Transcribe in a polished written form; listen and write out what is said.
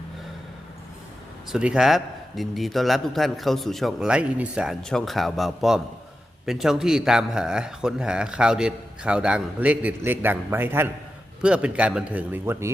สวัสดีครับ ยินดีต้อนรับทุกท่านเข้าสู่ช่องไลฟ์อินิสานช่องข่าวบ่าวป้อม เป็นช่องที่ตามหาค้นหาข่าวเด็ดข่าวดังเลขเด็ดเลขดังมาให้ท่าน เพื่อเป็นการบันเทิงในงวดนี้